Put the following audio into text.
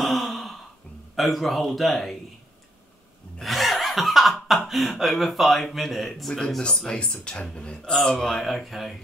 Over a whole day? No. Over 5 minutes? Within the space of 10 minutes. Oh, right, okay.